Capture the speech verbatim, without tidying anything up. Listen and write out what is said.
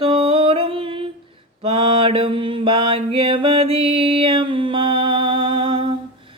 തോറും പാടും ഭാഗ്യവതിയമ്മ.